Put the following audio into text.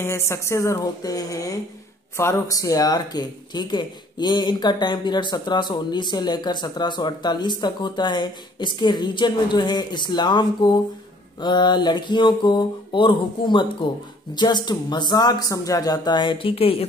हैं, सक्सेसर होते हैं फारूक सियार के, ठीक है। ये इनका टाइम पीरियड 1719 से लेकर 1748 तक होता है। इसके रीजन में जो है इस्लाम को, लड़कियों को और हुकूमत को जस्ट मजाक समझा जाता है, ठीक है।